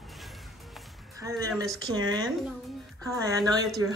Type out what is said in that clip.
Hi there, Miss Karen. Hello. Hi, I know you're